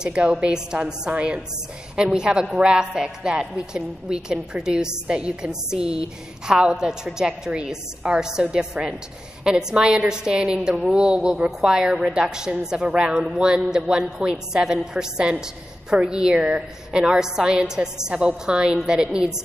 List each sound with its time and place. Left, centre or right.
0.0 s a woman's voice: centre